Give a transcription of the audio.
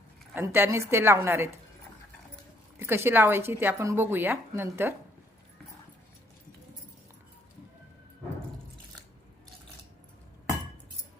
आणि त्यांनीच ते लावणार आहेत. ती कशी लावायची ते आपण बघूया नंतर.